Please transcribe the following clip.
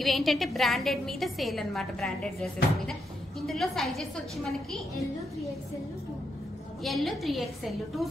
ఇవి ఏంటంటే బ్రాండెడ్ మీద సేల్ అనమాట, బ్రాండెడ్ డ్రెస్సెస్ మీద. ఇందులో సైజెస్ వచ్చి మనకి L, 3XL, 2. L, 3XL, 2.